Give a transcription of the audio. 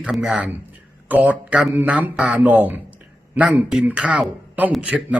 ทำงาน กอดกันน้ำตานอง นั่งกินข้าวต้องเช็ดน้ำ